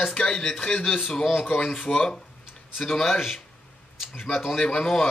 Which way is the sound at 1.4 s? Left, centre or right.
Left.